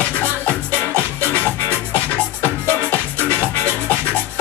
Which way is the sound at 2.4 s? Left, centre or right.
Left.